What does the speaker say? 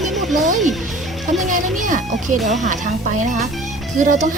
ไปหมดเลยทำยังไงแล้วเนี่ย โอเคเดี๋ยวเราหาทางไปนะคะ คือเราต้อง